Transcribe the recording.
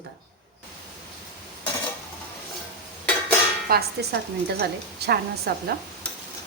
5 ते 7 मिनटं झाले, छान असं आपलं.